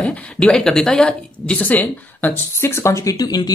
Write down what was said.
है डिवाइड कर देता है, या जिससे 6 कॉन्जिक्यूटिव।